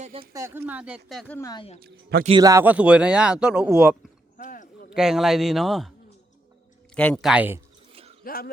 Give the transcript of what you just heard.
เด็ดแตกขึ้นมาเด็ดแตกขึ้นมาอย่าง ผักชีลาวก็สวยนะย่าต้นอวบๆแกงอะไรดีเนาะแกงไก่